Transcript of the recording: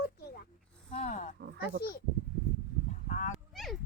हा.